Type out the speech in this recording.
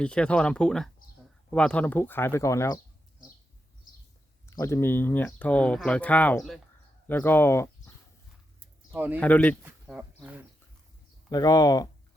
มีแค่ท่อน้ำพุนะ เพราะว่าท่อน้ำพุขายไปก่อนแล้ว ก็จะมีเนี่ยท่อปล่อยข้าว แล้วก็ ท่อนี้ ไฮดรอลิก ครับ แล้วก็